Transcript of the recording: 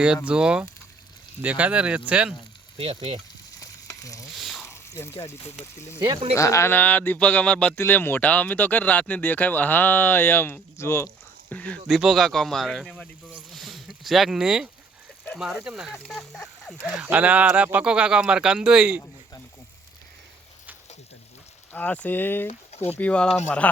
રેત જુઓ, દેખાય છે રેત છે ને? આના દીપક અમાર બત્તી લે મોટા, અમે તો કર રાતની દેખાય. હા, એમ જુઓ, દીપક કાકો મારે શેક ની. મારું કેમ ના? અને અરે પકો કાકો અમાર કંદોઈ. આ છે ટોપીવાળા મરા.